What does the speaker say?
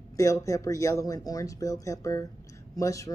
Bell pepper, yellow and orange bell pepper, mushroom.